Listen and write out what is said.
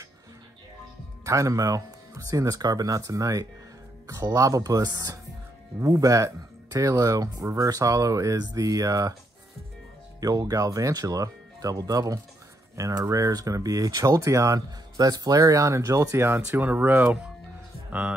Tynamo. I've seen this card, but not tonight. Clobbopus, Woobat, Talo. Reverse Holo is the Yol Galvantula, double double. And our rare is going to be a Jolteon. So that's Flareon and Jolteon, two in a row.